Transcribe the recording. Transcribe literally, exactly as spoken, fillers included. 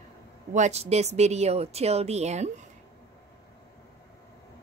Watch this video till the end.